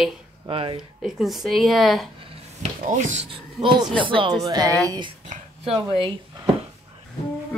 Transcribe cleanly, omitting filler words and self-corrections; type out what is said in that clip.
Right. You can see here. Oh, just a little bit just there. Sorry.